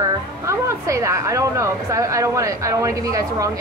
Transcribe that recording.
I won't say that. I don't know, because I don't want to give you guys the wrong